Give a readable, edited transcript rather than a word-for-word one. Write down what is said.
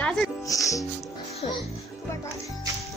Go back.